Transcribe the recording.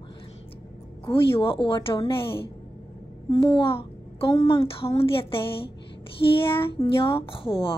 Kuv yuav ua rau nej muaj koob meej thoob ntiaj teb thiab nyob qhuas.